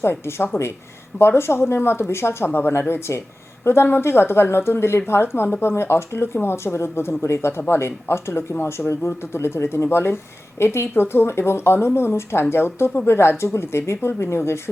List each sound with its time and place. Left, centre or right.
0.0 s speech: left